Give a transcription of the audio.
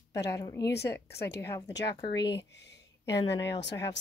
but I don't use it because I do have the Jackery. And then I also have